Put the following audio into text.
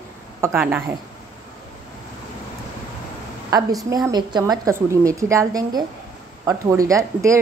पकाना है। अब इसमें हम 1 चम्मच कसूरी मेथी डाल देंगे और थोड़ी देर।